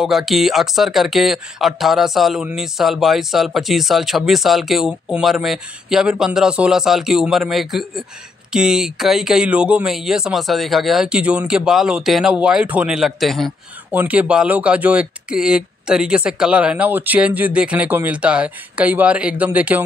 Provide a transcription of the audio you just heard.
होगा कि अक्सर करके 18 साल, 19 साल, 22 साल, 25 साल, 26 साल के उम्र में या फिर 15-16 साल की उम्र में कि कई कई लोगों में ये समस्या देखा गया है कि जो उनके बाल होते हैं ना, वाइट होने लगते हैं। उनके बालों का जो एक तरीके से कलर है ना, वो चेंज देखने को मिलता है। कई बार एकदम देखे।